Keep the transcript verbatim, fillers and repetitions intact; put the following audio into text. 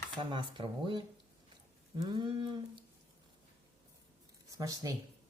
Сама спробую. М-м-м. Смачний.